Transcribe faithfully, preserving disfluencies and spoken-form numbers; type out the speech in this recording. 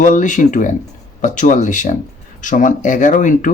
চুয়াল্লিশ into N বা চুয়াল্লিশ এন সমান এগারো ইন্টু।